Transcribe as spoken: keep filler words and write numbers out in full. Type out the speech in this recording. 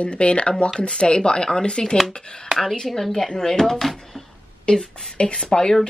In the bin and what can stay, but I honestly think anything I'm getting rid of is expired.